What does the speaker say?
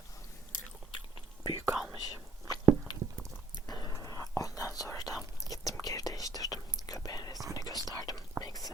Büyük almış. Ondan sonra da gittim geri değiştirdim. Köpeğin resmini gösterdim. Max'in.